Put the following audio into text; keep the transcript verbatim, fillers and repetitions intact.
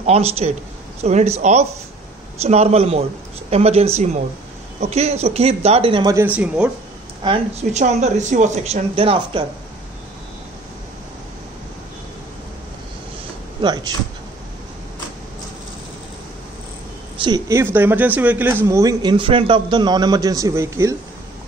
On state. So when it is off, so normal mode, so emergency mode. Okay, so keep that in emergency mode and switch on the receiver section then after. Right. See, if the emergency vehicle is moving in front of the non-emergency vehicle,